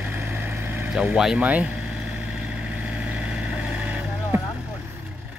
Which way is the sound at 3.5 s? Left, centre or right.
Centre.